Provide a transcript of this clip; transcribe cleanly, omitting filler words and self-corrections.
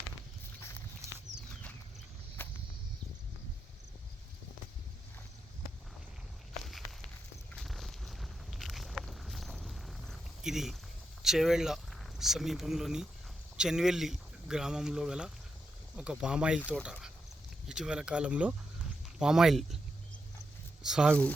ఇది చేవెళ్ల సమీపంలోని చెన్వెల్లి గ్రామంలో గల ఒక పామాయిల్ తోట. ఇటీవల కాలంలో పామాయిల్ సాగు.